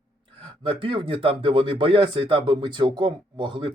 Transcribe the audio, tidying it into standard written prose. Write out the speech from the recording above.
На півдні, там, де вони бояться, і там би ми цілком могли.